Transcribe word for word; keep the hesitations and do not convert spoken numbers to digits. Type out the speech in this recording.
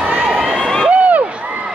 Woo!